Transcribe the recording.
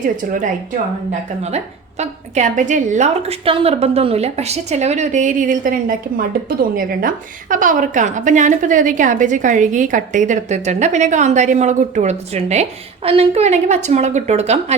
വെച്ചുള്ള ഒരു ഐറ്റമാണ് ഉണ്ടാക്കുന്നത്. അപ്പം ക്യാബേജ് എല്ലാവർക്കും ഇഷ്ടമാണ് നിർബന്ധമൊന്നുമില്ല. പക്ഷേ ചിലവർ ഒരേ രീതിയിൽ തന്നെ ഉണ്ടാക്കി മടുപ്പ് തോന്നിയവരുണ്ടാകും. അപ്പോൾ അവർക്കാണ്. അപ്പോൾ ഞാനിപ്പോൾ ഇതേ ക്യാബേജ് കഴുകി കട്ട് ചെയ്തെടുത്തിട്ടുണ്ട്. പിന്നെ കാന്താരി മുളക് ഇട്ട് കൊടുത്തിട്ടുണ്ട്. അത് നിങ്ങൾക്ക് വേണമെങ്കിൽ പച്ചമുളക് ഇട്ട് കൊടുക്കാം.